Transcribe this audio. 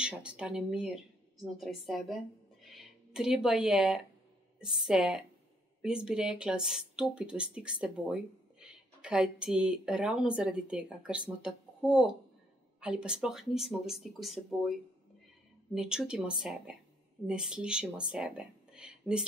Ta nemir znotraj sebe. Treba je se, jaz bi rekla, stopiti v stik s teboj, kajti ravno zaradi tega, ker smo tako ali pa sploh nismo v stiku s seboj, ne čutimo sebe, ne slišimo sebe, ne.